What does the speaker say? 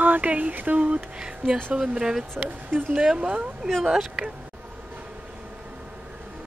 Много их тут. Мне особо нравится из Немо, милашка.